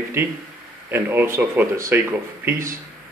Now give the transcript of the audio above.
And also for the sake of peace.